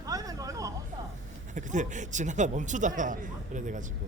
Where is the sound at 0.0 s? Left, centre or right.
Centre.